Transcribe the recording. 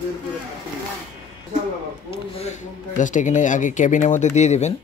Just এখানে আগে ক্যাবিনের মধ্যে দিয়ে দিবেন।